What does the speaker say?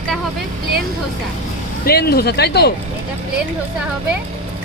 এটা হবে plane dosa. Plane dosa, তাই তো? এটা প্লেন ধোসা হবে।